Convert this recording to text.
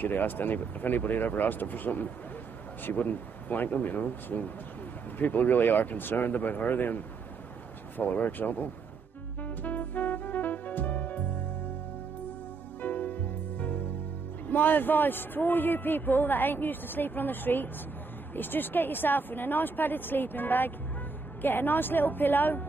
She'd asked if anybody had ever asked her for something, she wouldn't blank them, you know. So if people really are concerned about her, then follow her example. My advice to all you people that ain't used to sleeping on the streets is just get yourself in a nice padded sleeping bag, get a nice little pillow.